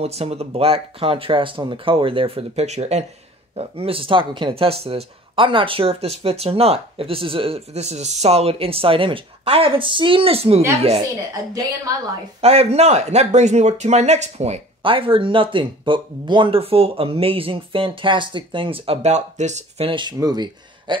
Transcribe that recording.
With some of the black contrast on the color there for the picture. And Mrs. Taco can attest to this. I'm not sure if this fits or not. If this is a solid inside image. I haven't seen this movie yet. Never seen it a day in my life. I have not. And that brings me to my next point. I've heard nothing but wonderful, amazing, fantastic things about this Finnish movie.